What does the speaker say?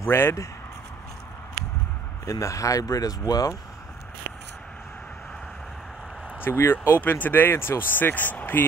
Red in the hybrid as well. So we are open today until 6 p.m.